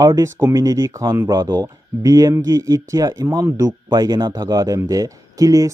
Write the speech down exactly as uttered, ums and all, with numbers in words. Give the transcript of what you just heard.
Artist community khan bra do B M ki itia iman dukh pai kena thaka time te kile.